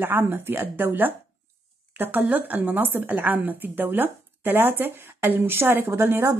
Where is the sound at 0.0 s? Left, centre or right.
Right.